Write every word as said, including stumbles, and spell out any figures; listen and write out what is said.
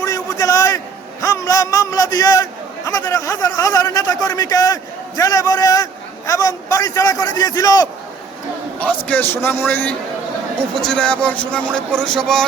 উপজেলায় হামলা মামলা দিয়ে আমাদের হাজার হাজার নেতাকর্মীকে জেলে ভরে এবং বাড়ি ছাড়া করে দিয়েছিল। আজকে সোনামুড়ি উপজেলা এবং সোনামুড়ি পৌরসভা।